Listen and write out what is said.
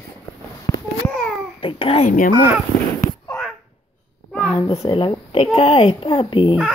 Te caes, mi amor. Bajándose la... Te caes, papi.